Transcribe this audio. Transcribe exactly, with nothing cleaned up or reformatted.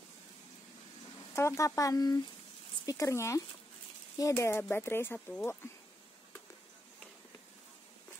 Kelengkapan speakernya, ini ada baterai satu.